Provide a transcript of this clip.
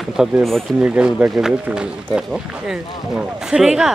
例えば君がいるだけでっていう歌やろ。うん。それが。